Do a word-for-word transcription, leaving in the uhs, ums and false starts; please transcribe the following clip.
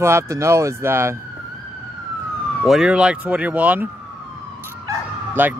Have to know is that when you're like twenty-one, like